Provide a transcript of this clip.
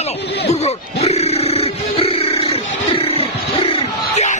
Gurgor.